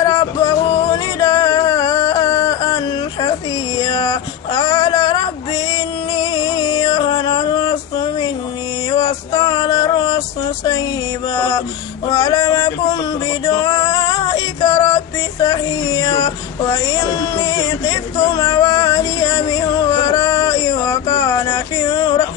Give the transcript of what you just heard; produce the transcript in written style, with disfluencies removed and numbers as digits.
ربه نداء خفيا. قال رب إني وهن العظم مني واشتعل الرأس شيبا ولم أكن بدعائك رب شقيا. وإني خفت الموالي من ورائي وكانت.